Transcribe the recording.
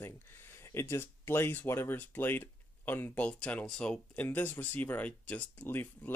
It just plays whatever is played on both channels. So in this receiver, I just leave.